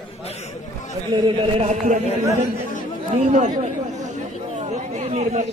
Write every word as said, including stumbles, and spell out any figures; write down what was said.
अगले रेडर है राजपुरा की टीम से निर्मल। निर्मल।